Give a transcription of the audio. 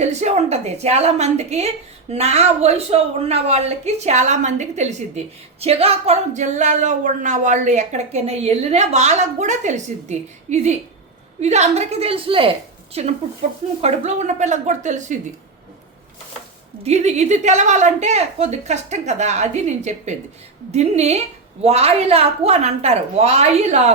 తెలిసే ఉంటుంది చాలామందికి. నా వయసు ఉన్న వాళ్ళకి చాలామందికి తెలిసిద్ది. శ్రీకాకుళం జిల్లాలో ఉన్న వాళ్ళు ఎక్కడికైనా వెళ్ళినా వాళ్ళకు కూడా తెలిసిద్ది. ఇది ఇది అందరికీ తెలుసులే, చిన్న పుట్టిన కడుపులో ఉన్న పిల్లలకు కూడా తెలిసిద్ది. ఇది తెలవాలంటే కొద్ది కష్టం కదా, అది నేను చెప్పేది. దీన్ని వాయిలాకు అని అంటారు. వాయిలాకు.